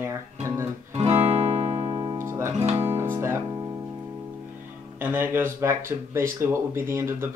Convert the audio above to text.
There, and then so that's that. And then it goes back to basically what would be the end of the